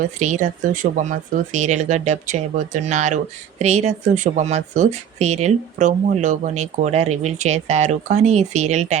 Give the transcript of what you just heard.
శ్రీరస్తు శుభమస్తు సీరియల్గా డబ్ చేయబోతున్నారు. శ్రీరస్తు శుభమస్తు serial promo లోగోని కూడా రివీల్ చేశారు. కానీ ఈ సీరియల్.